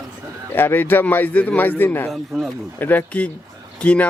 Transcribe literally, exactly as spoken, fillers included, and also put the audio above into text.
আর এটা মাইজদি তো মাইজদি না, গ্রাম সোনাপুর। এটা কি কি নাম?